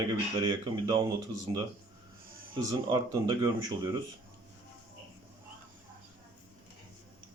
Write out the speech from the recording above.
Megabitlere yakın bir download hızın arttığını da görmüş oluyoruz.